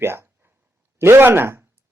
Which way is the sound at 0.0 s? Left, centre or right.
Right.